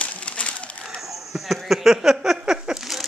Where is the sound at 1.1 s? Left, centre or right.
Centre.